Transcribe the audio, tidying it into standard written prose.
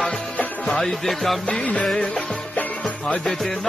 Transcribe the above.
Hajde kamnije, hajde te.